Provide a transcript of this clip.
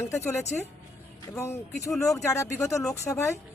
ভাঙতে চলেছে এবং কিছু লোক যারা বিগত লোকসভায়।